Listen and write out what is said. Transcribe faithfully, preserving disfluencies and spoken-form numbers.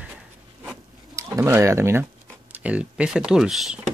No me lo llega a terminar. El P C Tools.